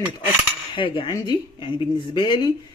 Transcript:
أصعب حاجة عندي يعني بالنسبة لي.